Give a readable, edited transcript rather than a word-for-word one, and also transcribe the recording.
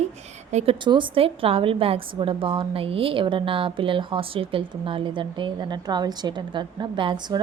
ఇక్కడ చూస్తే travel bags కూడా బాగున్నాయి. ఎవరైనా పిల్లలు హాస్టల్కి వెళ్తున్నా లేదంటే ఏదైనా ట్రావెల్ చేయడానికి వెళ్తున్నా బ్యాగ్స్ కూడా.